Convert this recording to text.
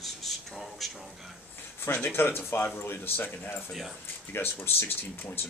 He's a strong, strong guy. Fran, they cut it to 5 early in the second half, and you guys scored 16 points in